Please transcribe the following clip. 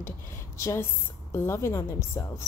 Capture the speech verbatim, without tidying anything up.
just loving on themselves.